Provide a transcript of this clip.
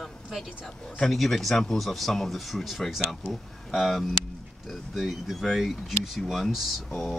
vegetables. Can you give examples of some of the fruits, for example? The very juicy ones, or